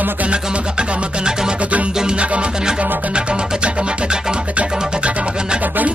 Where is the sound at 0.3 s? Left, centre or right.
Right.